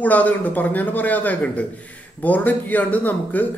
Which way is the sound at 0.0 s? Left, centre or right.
Left.